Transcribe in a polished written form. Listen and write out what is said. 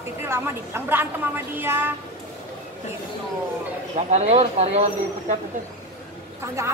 Fitri lama dibilang berantem sama dia. Gitu. Yang karyawan dipecat itu? Kagak.